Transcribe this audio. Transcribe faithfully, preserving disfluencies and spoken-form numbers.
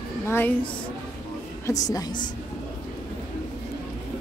Nice. That's nice.